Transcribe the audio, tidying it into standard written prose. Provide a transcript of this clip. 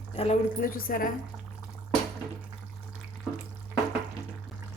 ఎలా ఉడుకుతుందో చూసారా?